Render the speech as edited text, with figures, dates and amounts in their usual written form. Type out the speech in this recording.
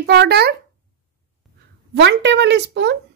Powder, 1 tablespoon.